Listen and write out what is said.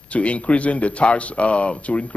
To increasing the tax, to